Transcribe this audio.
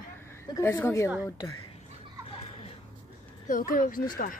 It's gonna get a little dark. So look at it in the sky.